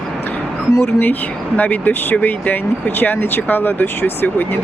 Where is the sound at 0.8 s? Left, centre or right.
Left.